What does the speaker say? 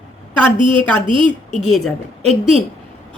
কাঁদিয়ে কাঁদিয়েই এগিয়ে যাবে। একদিন।